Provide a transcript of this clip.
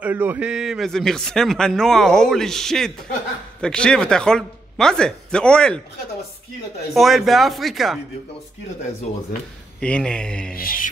אלוהים, איזה מכסה מנוע, holy shit. תקשיב, אתה יכול. מה זה? זה אוהל. אחי, אתה מזכיר את האזור אוהל הזה. באפריקה. בדיוק, אתה מזכיר את האזור הזה. הנה.